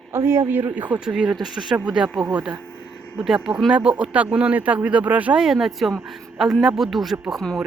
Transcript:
Але я вірю і хочу вірити, що ще буде погода. Буде небо, отак воно не так відображає на цьому, але небо дуже похмуре.